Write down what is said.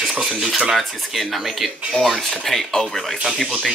It's supposed to neutralize your skin, not make it orange to paint over. Like some people think